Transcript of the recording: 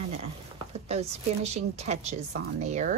Put those finishing touches on there.